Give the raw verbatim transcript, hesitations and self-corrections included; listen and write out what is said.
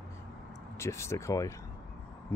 Jifster Koi.